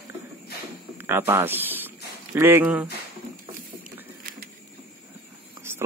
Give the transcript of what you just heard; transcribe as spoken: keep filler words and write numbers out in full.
Ke atas. Link.